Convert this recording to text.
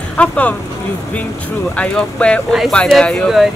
After you've been through, Àyọpẹ́ ó padà yọ.